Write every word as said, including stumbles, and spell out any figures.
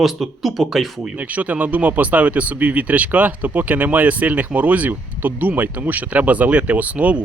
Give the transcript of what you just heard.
Просто тупо кайфую. Якщо ти надумав поставити собі вітрячка, то поки немає сильних морозів, то думай, тому що треба залити основу.